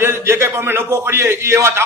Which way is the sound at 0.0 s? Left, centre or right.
Right.